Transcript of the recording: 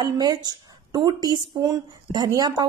मिर्च, 2 टीस्पून धनिया पाउडर।